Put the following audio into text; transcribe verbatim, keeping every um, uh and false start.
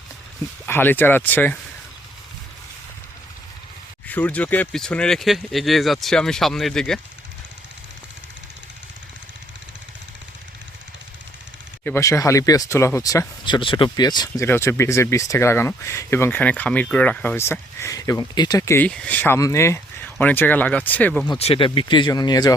হালি চালাচ্ছে। সূর্যকে পিছনে রেখে এগিয়ে যাচ্ছি আমি সামনের দিকে। এপাশে হালি পেঁয়াজ তোলা হচ্ছে, ছোট ছোট পেঁয়াজ, যেটা হচ্ছে পেঁয়াজের বীজ থেকে লাগানো, এবং এখানে খামির করে রাখা হয়েছে। এবং এটাকেই সামনে অনেক জায়গায় লাগাচ্ছে এবং হচ্ছে এটা বিক্রির জন্য নিয়ে যাওয়া।